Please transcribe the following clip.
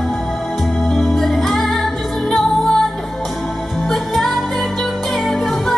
But I'm just no one with nothing to give you.